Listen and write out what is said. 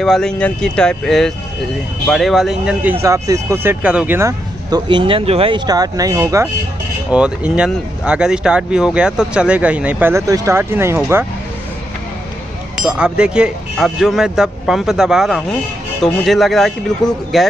वाले इंजन की टाइप, बड़े वाले इंजन के हिसाब से इसको सेट करोगे ना तो इंजन जो है स्टार्ट नहीं होगा, और इंजन अगर स्टार्ट भी हो गया तो चलेगा ही नहीं, पहले तो स्टार्ट ही नहीं होगा। तो अब देखिए, अब जो मैं पंप दबा रहा हूँ तो मुझे लग रहा है कि बिल्कुल गैप।